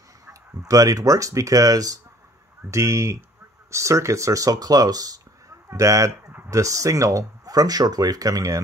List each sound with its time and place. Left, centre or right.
0.3 s speech: right
2.7 s speech: right
5.7 s speech: right